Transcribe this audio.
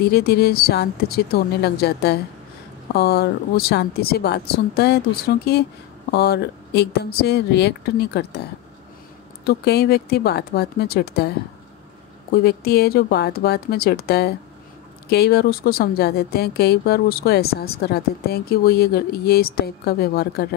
धीरे धीरे शांत चित्त होने लग जाता है और वो शांति से बात सुनता है दूसरों की और एकदम से रिएक्ट नहीं करता है। तो कई व्यक्ति बात बात में चिढ़ता है। कोई व्यक्ति है जो बात बात में चिढ़ता है, कई बार उसको समझा देते हैं, कई बार उसको एहसास करा देते हैं कि वो ये इस टाइप का व्यवहार कर रहा है।